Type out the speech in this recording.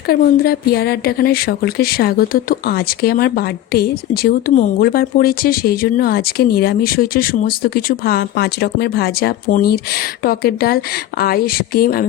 নমস্কার বন্ধুরা, পিয়ার আড্ডাখানায় সকলকে স্বাগত। তো আজকে আমার বার্থডে, যেহেতু মঙ্গলবার পড়েছে সেই জন্য আজকে নিরামিষ হয়েছে সমস্ত কিছু, 5 রকমের ভাজা, পনির, টকের ডাল, আইসক্রিম। আমি।